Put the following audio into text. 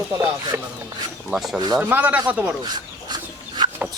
তলা আছে আল্লাহর রহমতে। মাশাআল্লাহ। মাথাটা কত বড়। আচ্ছা।